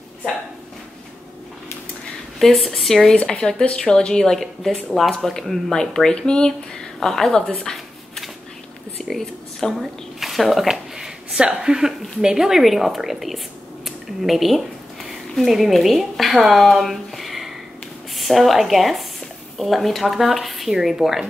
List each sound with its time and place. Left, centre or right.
2.3 s speech: centre
3.3 s speech: centre
4.3 s speech: centre
5.7 s speech: centre
9.1 s speech: centre
11.3 s speech: right; by 13.4 s centre
13.8 s a sound: centre
16.3 s speech: centre
16.6 s a sound: centre
18.1 s speech: centre